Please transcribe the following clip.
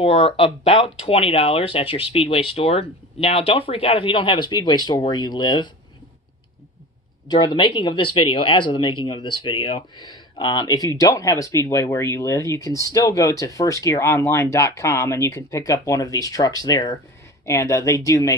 For about $20 at your Speedway store. Now, don't freak out if you don't have a Speedway store where you live. During the making of this video, as of the making of this video, if you don't have a Speedway where you live, you can still go to firstgearonline.com and you can pick up one of these trucks there. And they do make